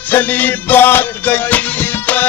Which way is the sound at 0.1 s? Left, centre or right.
Left.